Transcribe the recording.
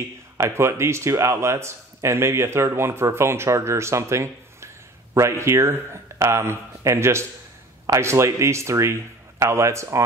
I put these two outlets and maybe a third one for a phone charger or something right here, and just isolate these three outlets.